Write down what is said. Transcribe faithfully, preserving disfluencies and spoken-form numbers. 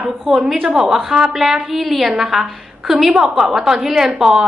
ทุกคนมี่จะบอกว่าคาบแรกที่เรียนนะคะ คือมี่บอกก่อนว่าตอนที่เรียนป.